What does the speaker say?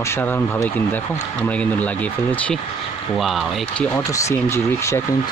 অসাধারণভাবে কিন্তু দেখো আমরা কিন্তু লাগিয়ে ফেলেছি। ওয়াও, একটি অটো সিএনজি রিক্সা কিন্তু।